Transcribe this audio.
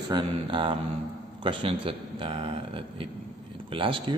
Different questions that it will ask you.